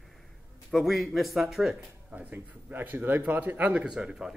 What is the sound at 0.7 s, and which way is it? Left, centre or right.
Speech, centre.